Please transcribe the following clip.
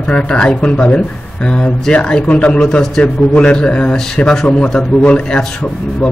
আপনারা একটা আইকন পাবেন, যে আইকনটা মূলত হচ্ছে গুগলের সেবাসমূহ, অর্থাৎ গুগল অ্যাপস।